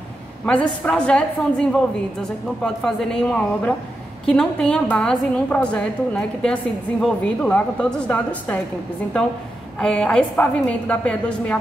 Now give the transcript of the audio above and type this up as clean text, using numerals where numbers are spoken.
Mas esses projetos são desenvolvidos, a gente não pode fazer nenhuma obra que não tenha base num projeto, né, que tenha sido desenvolvido lá com todos os dados técnicos. Então, esse pavimento da PE 264